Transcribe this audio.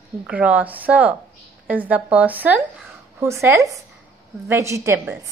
Grocer is the person who sells vegetables.